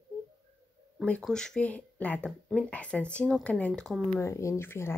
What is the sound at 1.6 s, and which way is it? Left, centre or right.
Speech, left.